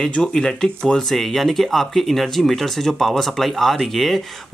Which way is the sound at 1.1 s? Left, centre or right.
Centre.